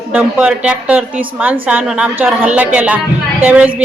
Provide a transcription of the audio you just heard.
Dumper, tractor, 30 माणसं आणून आमच्यावर हल्ला केला. त्यावेळेस बी.